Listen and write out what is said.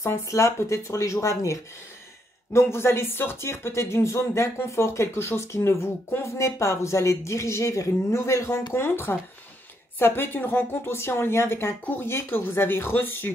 Sens-là, peut-être sur les jours à venir. Donc, vous allez sortir peut-être d'une zone d'inconfort, quelque chose qui ne vous convenait pas. Vous allez diriger vers une nouvelle rencontre. Ça peut être une rencontre aussi en lien avec un courrier que vous avez reçu.